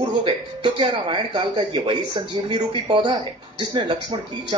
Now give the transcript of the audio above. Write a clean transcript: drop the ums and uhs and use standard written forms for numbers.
हो गए। तो क्या रामायण काल का ये वही संजीवनी रूपी पौधा है जिसने लक्ष्मण की?